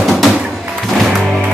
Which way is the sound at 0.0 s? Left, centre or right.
Centre.